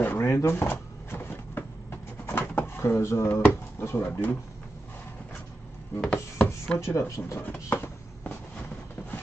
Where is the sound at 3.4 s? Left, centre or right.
Left.